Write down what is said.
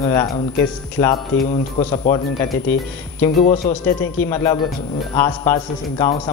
उनके खिलाफ थी, उनको सपोर्ट नहीं करती थी, क्योंकि वो सोचते थे कि मतलब आसपास गांव।